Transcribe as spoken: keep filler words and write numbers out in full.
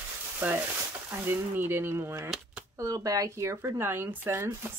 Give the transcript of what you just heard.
but I didn't need any more. A little bag here for nine cents.